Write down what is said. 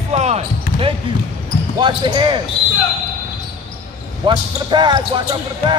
Line. Thank you. Watch the hands. Watch for the pass. Watch out for the pass.